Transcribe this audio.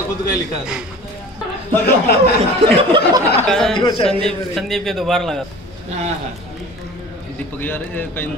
खुद का ही लिखा है। संदीप के दोबारा लगा। हाँ। दीपक यार कहीं।